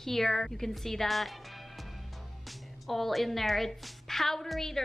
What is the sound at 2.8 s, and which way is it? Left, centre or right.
A woman's voice, centre.